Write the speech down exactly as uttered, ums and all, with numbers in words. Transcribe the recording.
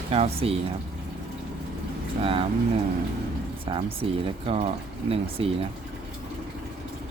เก้าสี่นะครับ สามหนึ่ง สามสี่แล้วก็หนึ่งสี่นะ